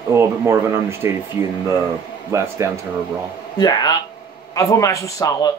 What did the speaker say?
A little bit more of an understated feud in the last downturn overall. Yeah, I thought the match was solid.